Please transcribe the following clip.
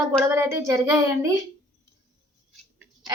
గొడవలు అయితే జరిగాయండి.